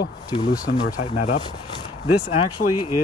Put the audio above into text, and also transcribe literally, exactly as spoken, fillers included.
to loosen or tighten that up. This actually is